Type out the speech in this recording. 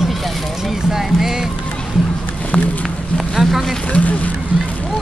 小さいね。何ヶ月？